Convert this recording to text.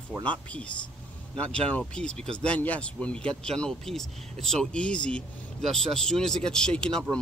For, not peace, not general peace, because then, yes, when we get general peace, it's so easy that as soon as it gets shaken up.